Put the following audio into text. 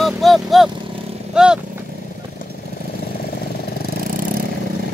Up, up, up, up.